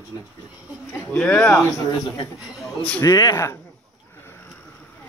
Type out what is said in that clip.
Next year. Yeah. As long as there is a heritage. Yeah.